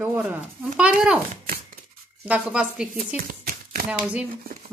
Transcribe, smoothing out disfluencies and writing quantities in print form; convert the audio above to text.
Oră. Îmi pare rău. Dacă v-ați plictisit, ne auzim.